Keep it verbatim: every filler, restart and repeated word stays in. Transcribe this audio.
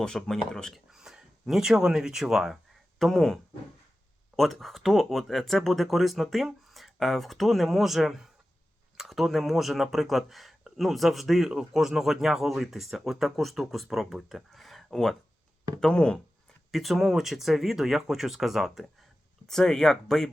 Щоб мені трошки. Нічого не відчуваю. Тому, от хто, от е, це буде корисно тим, е, хто не може, хто не може, наприклад, ну, завжди кожного дня голитися. От таку штуку спробуйте. От. Тому, підсумовуючи це відео, я хочу сказати, це як.